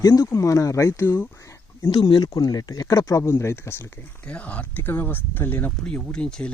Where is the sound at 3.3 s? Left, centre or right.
Left.